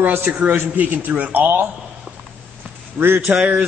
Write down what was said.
Rust or corrosion peeking through at all. Rear tires.